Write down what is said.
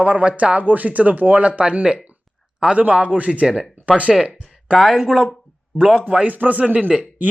അവർ വച്ചാഘോഷിച്ചതുപോലെ തന്നെ അതും ആഘോഷിച്ചേനെ. പക്ഷേ കായംകുളം ബ്ലോക്ക് വൈസ് പ്രസിഡന്റിന്റെ ഈ